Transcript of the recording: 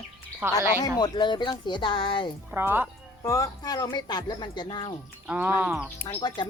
เพราะอะไร ตัดออกให้หมดเลยไม่ต้องเสียดาย เพราะ เพราะถ้าเราไม่ตัดแล้วมันจะเน่า อ๋อ มันก็จะ